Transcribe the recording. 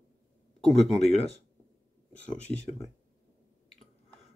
Complètement dégueulasse. Ça aussi, c'est vrai.